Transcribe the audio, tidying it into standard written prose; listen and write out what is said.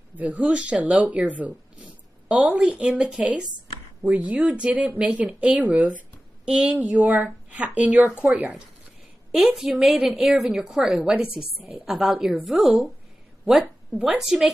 V'hu shelo irvu. Only in the case where you didn't make an eruv in your courtyard. If you made an eruv in your courtyard, what does he say? Aval irvu, once you make